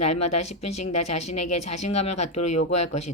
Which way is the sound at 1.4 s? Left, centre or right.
Left.